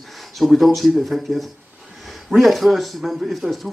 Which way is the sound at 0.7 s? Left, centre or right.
Centre.